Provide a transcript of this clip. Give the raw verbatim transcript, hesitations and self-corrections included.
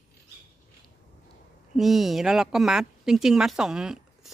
นี่แล้วเราก็มัดจริงๆมัดสอง